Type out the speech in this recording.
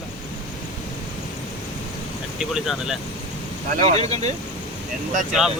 അടിപൊളി സാധനല്ലേ? എന്താ?